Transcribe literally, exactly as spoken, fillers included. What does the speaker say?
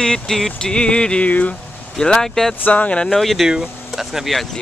Do do do do. You like that song, and I know you do. That's gonna be our theme.